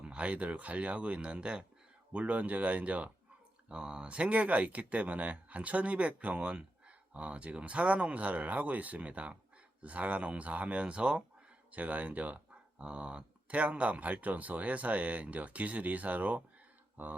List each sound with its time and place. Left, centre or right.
0.0 s speech: right